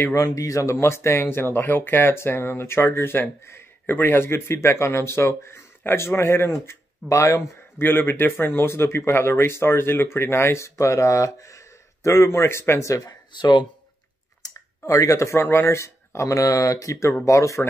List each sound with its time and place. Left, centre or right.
0.1 s speech: left
7.1 s speech: left
7.8 s speech: left
13.0 s speech: left
14.4 s a sound: left
15.4 s speech: left